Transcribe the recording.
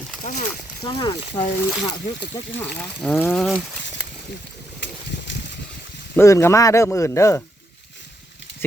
25 25 ใส่ 50 ก็ 75 ละ เออ มื้ออื่นก็มาเด้อ มื้ออื่นเด้อ สิ